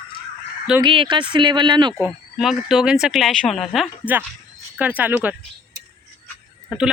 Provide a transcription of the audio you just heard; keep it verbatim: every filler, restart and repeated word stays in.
दोघी एकाच लेवलला नको, मग दोघींचा क्लॅश होणार. हां, जा, कर, चालू कर तुला.